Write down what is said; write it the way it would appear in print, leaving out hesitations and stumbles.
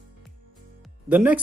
The next